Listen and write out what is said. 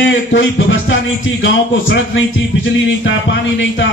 कोई व्यवस्था नहीं थी, गांव को सड़क नहीं थी, बिजली नहीं था, पानी नहीं था।